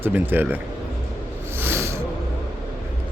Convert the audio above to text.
6000 TL.